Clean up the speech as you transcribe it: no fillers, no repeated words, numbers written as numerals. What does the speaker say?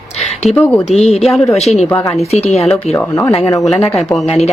ဒီပုဂ္ဂိုလ်ဒီတရားလွှတ်တော်ရှေ့နေဘွားကနေ CDM လုပ်ပြီးတော့နော်နိုင်ငံတော်ကိုလက်နက်ကိုင်ပုန်ကန်နေတဲ့